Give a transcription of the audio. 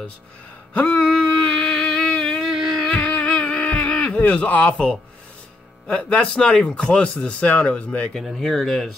It was awful. That's not even close to the sound it was making, and here it is.